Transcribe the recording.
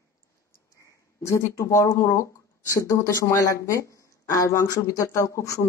যেহেতু একটু বড় মোরগ, সেদ্ধ হতে সময় লাগবে, আর মাংসের ভিতরটাও খুব সুন্দর।